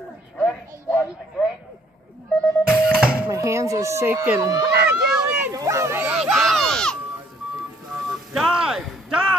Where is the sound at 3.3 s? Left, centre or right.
Right.